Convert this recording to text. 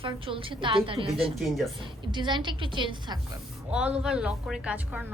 Offer চলছে, তাড়াতাড়ি। Design change আছে। ডিজাইনটা একটু চেঞ্জ থাকবে। All over lock করে কাজ করা।